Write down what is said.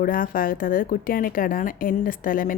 ആ ഭാഗത്ത്, അതായത് കുറ്റ്യാണിക്കാടാണ് എന്റെ സ്ഥലം.